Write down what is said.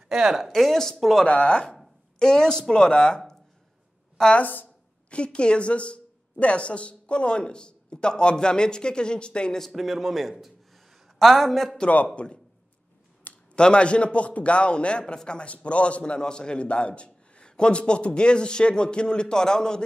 Era explorar as riquezas dessas colônias. Então, obviamente, o que que a gente tem nesse primeiro momento? A metrópole. Então, imagina Portugal, né? Para ficar mais próximo da nossa realidade. Quando os portugueses chegam aqui no litoral